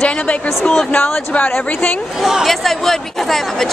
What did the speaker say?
Daniel Baker School of Knowledge about everything? Yes, I would, because I have a